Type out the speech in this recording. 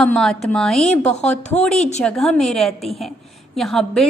हम आत्माएं बहुत थोड़ी जगह में रहती हैं। यहाँ।